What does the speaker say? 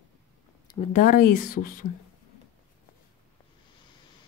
В дар Иисусу.